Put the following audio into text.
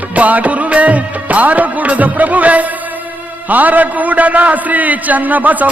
ಬಾಗುರುವೆ ಹಾರಕೂಡದ ಪ್ರಭುವೆ, ಹಾರಕೂಡದ Shri Channabasava.